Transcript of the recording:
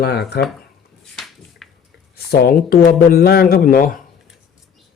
ลากครับ สองตัวบนล่างครับผมเนาะ